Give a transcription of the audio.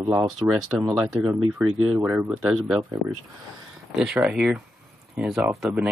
Lost. The rest of them look like they're going to be pretty good or whatever, but those are bell peppers. This right here is off the banana.